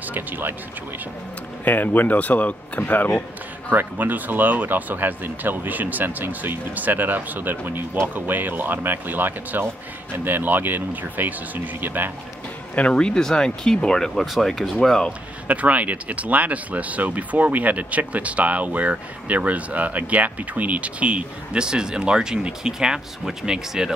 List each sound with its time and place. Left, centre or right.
0.1 s speech: right
1.6 s speech: left
3.7 s speech: right
12.7 s speech: left
14.1 s speech: centre
15.4 s speech: right; by 23.9 s centre